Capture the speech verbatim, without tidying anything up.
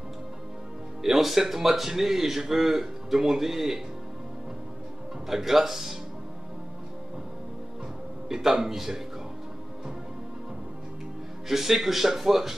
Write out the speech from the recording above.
Et en cette matinée, je veux demander ta grâce et ta miséricorde. Je sais que chaque fois.